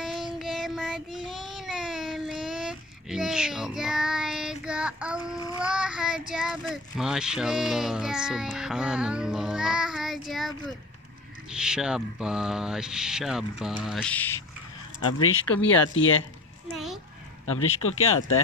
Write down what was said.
आएंगे मदीने में, ले जाएगा अल्लाह जब। माशाअल्लाह, सुभान अल्लाह, जब। शाबाश शाबाश। अबरीश को भी आती है? नहीं। अबरीश को क्या आता है?